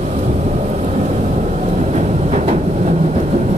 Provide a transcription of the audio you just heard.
(no speech)